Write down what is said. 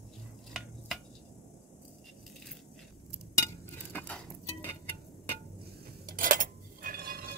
(no speech)